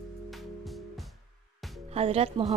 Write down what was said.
Hazrat.